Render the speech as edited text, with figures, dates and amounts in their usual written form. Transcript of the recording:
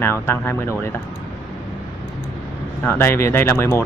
Nào tăng 20 độ đấy ta. Đó, đây vì đây là 11.